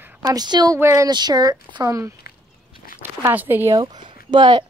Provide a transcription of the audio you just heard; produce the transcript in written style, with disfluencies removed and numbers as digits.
I'm still wearing the shirt from last video, but